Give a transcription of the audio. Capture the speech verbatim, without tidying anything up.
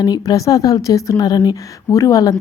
ప్రసాదాలు చేస్తున్నారని ఊరి వాళ్ళంతా.